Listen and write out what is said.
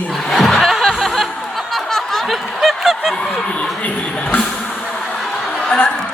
อันนั้น